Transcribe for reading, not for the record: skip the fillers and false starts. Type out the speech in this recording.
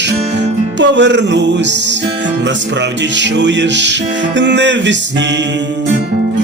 Повернусь, насправді чуєш, не в вісні.